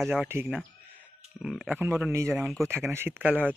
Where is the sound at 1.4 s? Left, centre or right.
Centre.